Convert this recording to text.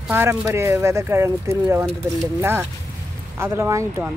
பாரம்பரிய விதைக்கிழங்கு திருவிழா வந்தது இல்லைங்களா, அதில் வாங்கிட்டு வந்தோம்.